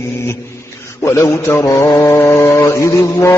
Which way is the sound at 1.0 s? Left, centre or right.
Left.